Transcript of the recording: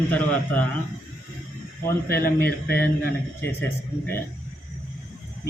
తర్వాత ఫోన్పేలో మీరు పే అని కనుక చేసేసుకుంటే.